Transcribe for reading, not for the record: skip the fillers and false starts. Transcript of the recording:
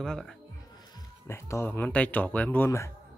Các bác ạ. Này, to bằng ngón tay trỏ của em luôn mà.